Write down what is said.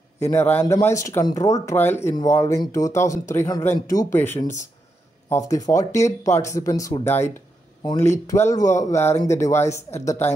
In a randomized controlled trial involving 2,302 patients, of the 48 participants who died, only 12 were wearing the device at the time.